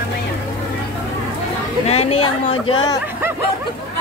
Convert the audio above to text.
Nah, ini yang mojok.